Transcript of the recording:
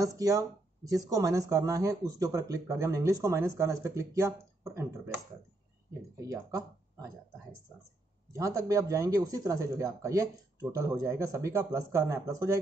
किया, जिसको माइनस करना है उसके ऊपर क्लिक कर दिया, हमने इंग्लिश को माइनस करना है, इस पर क्लिक किया और एंटर प्रेस कर दिया। ये देखिए ये आपका आ जाता है इस तरह से। जहाँ तक भी आप जाएंगे उसी तरह से जो है आपका ये टोटल हो जाएगा। सभी का प्लस करना है प्लस हो जाएगा।